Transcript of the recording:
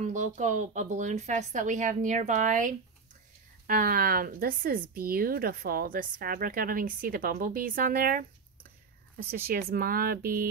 Local Balloonfest that we have nearby. This is beautiful, this fabric. I don't even see the bumblebees on there. So she has Ma Bee,